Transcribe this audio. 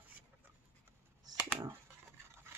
So.